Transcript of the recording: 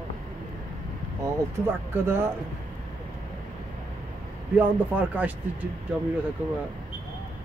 6 dakikada bir anda farkı açtı Camilo takımı.